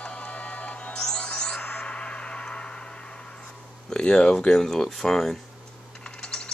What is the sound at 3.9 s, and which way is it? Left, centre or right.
Speech, left.